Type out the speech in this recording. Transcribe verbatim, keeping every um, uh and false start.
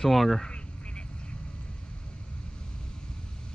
Longer.